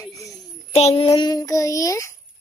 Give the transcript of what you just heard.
തെങ്ങും കൊയ്യ്.